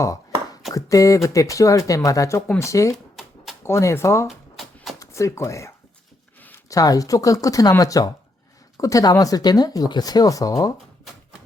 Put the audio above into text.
그때그때 필요할 때마다 조금씩 꺼내서 쓸 거예요. 자, 조금 끝에 남았죠? 끝에 남았을 때는 이렇게 세워서.